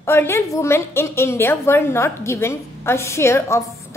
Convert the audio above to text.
Earlier, women in India were not given a share of